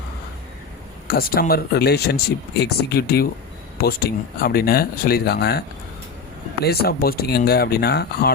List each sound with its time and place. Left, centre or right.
1.0 s speech: left
6.7 s speech: left